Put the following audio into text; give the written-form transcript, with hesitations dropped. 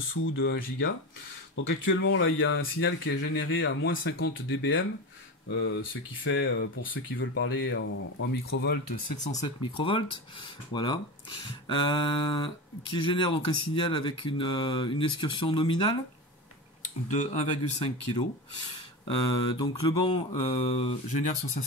Dessous de 1 giga. Donc actuellement là il y a un signal qui est généré à moins 50 dBm, ce qui fait, pour ceux qui veulent parler en microvolts, 707 microvolts, voilà, qui génère donc un signal avec une excursion nominale de 1,5 kg. Donc le banc génère sur sa